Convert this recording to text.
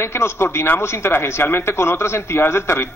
En que nos coordinamos interagencialmente con otras entidades del territorio.